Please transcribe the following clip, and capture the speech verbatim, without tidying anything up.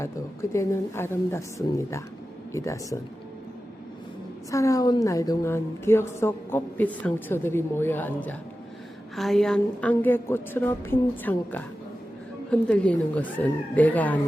그대는 아름답습니다. 이다순. 살아온 날 동안 기억 속 꽃빛 상처들이 모여 앉아 하얀 안개꽃으로 핀 창가. 흔들리는 것은 내가 아니.